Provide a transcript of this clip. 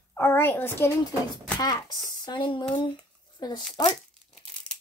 Alright, let's get into these packs. Sun and Moon for the start.